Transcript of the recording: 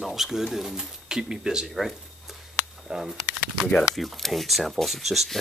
Smells good and keep me busy, right? We got a few paint samples. It's just,